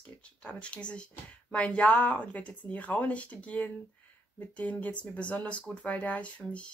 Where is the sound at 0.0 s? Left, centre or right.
Centre.